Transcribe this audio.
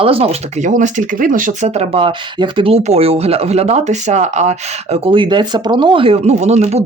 Але знову ж таки, його настільки видно, що це треба як під лупою вглядатися, а коли йдеться про ноги, ну, воно не буде.